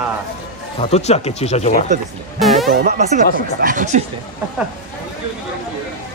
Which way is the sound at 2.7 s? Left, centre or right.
Right.